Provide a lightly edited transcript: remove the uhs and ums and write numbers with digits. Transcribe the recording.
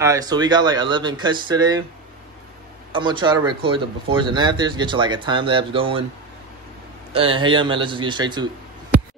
Alright, so we got like 11 cuts today. I'm gonna try to record the befores and afters, get you like a time lapse going. And hey, yeah, man, let's just get straight to it.